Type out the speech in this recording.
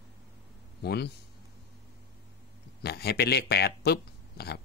หมุน เนี่ยให้เป็นเลข8ปุ๊บนะครับ